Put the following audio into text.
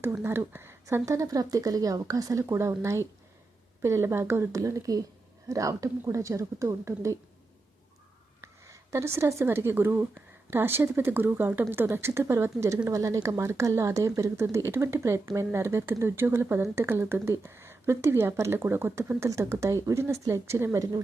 ఉన్నారు. సంతాన ప్రాప్తి కలిగే అవకాశాలు కూడా ఉన్నాయి. పిల్లల బాగా వృద్ధిలోనికి రావటం కూడా జరుగుతూ ఉంటుంది. ధనుసు రాశి వారికి గురువు రాశ్యాధిపతి గురువు కావడంతో నక్షత్ర పరివర్తన జరగడం వల్ల అనేక మార్గాల్లో ఆదాయం పెరుగుతుంది. ఎటువంటి ప్రయత్నమైనా నెరవేరుతుంది. ఉద్యోగుల పదోన్నతి కలుగుతుంది. వృత్తి వ్యాపారాలు కూడా కొత్త పంతలు తగ్గుతాయి. వీడిని లైక్ చేయండి. మరిన్ని.